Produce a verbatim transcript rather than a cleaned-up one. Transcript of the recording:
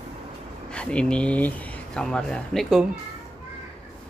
Ini kamarnya. Assalamualaikum.